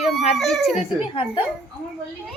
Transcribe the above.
এরকম হাত দিচ্ছিলে তুমি, হাত দাও।